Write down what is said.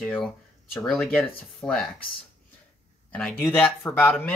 To really get it to flex. And I do that for about a minute.